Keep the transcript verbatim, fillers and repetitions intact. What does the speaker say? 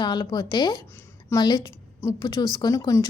చాలిపోతే మళ్ళీ ఉప్పు చూసుకొని కొంచెం.